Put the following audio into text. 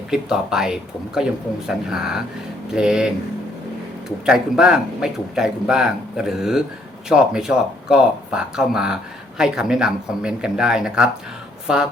คลิปต่อไปผมก็ยังคงสรรหาเพลง ถูกใจคุณบ้าง ไม่ถูกใจคุณบ้าง หรือชอบไม่ชอบก็ฝากเข้ามาให้คำแนะนำคอมเมนต์กันได้นะครับฝาก